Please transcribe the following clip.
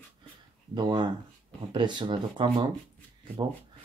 Dou uma pressionada com a mão, tá bom?